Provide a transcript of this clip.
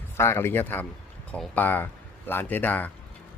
ซากอริยธรรมของปลาร้านเจดา